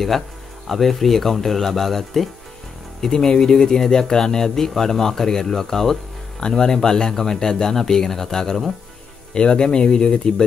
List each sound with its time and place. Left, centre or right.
0.7 s speech: centre; by 10.3 s left